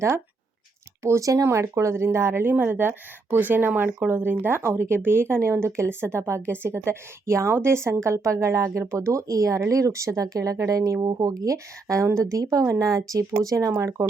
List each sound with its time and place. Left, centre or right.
1.0 s a woman's voice: right
11.0 s speech: right
14.0 s speech: right